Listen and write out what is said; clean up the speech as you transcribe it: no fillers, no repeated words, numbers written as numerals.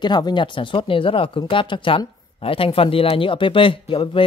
Kết hợp với Nhật sản xuất nên rất là cứng cáp chắc chắn. Đấy, thành phần thì là nhựa PP, nhựa PP.